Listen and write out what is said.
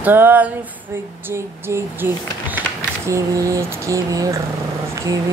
Terrific, jig, jig, jig. Skibidi, skibidi, skibidi.